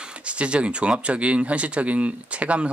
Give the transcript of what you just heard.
실질적인 종합적인 현실적인 체감.